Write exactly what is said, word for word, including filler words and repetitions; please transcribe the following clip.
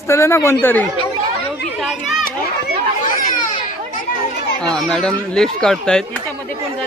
असतले ना कोणतरी. योगिता विरुद्ध. हा, मॅडम लिस्ट काढतायत. याच्यामध्ये कोण?